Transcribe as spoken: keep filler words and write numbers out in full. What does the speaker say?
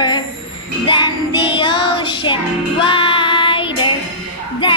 Than the ocean, wider than.